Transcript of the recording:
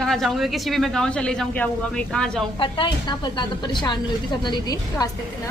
कहाँ जाऊँ, किसी भी मैं गाँव चले जाऊँ, क्या हुआ, मैं कहाँ जाऊँ? पता है इतना ज़्यादा परेशान हो रही थी सपना दीदी रास्ते में ना।